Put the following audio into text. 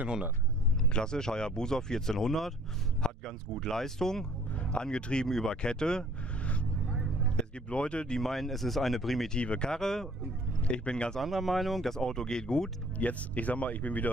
1400. Klassisch, Hayabusa 1400, hat ganz gut Leistung, angetrieben über Kette. Es gibt Leute, die meinen, es ist eine primitive Karre. Ich bin ganz anderer Meinung, das Auto geht gut. Jetzt, ich sag mal, ich bin wieder